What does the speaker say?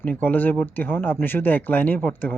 আপনি কলেজে ভর্তি হন, আপনি শুধু এক লাইনেই পড়তে পারবেন।